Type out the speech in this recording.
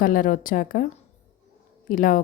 Colour వచ్చాక ఇలా.